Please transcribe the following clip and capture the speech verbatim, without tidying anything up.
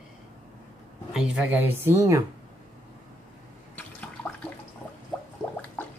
Aí devagarzinho.